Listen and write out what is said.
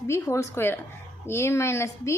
B whole square, A minus B.